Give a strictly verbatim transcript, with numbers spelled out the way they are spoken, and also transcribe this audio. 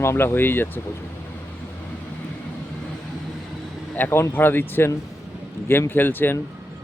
মামলা হয়েই যাচ্ছে প্রচুর। অ্যাকাউন্ট ভাড়া দিচ্ছেন, গেম খেলছেন।